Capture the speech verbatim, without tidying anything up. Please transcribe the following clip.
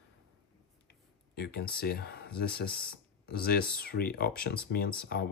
You can see this is these three options means our.